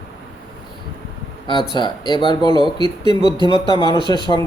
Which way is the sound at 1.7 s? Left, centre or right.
Centre.